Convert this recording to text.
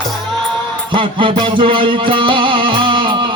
हक्क बजवायचा.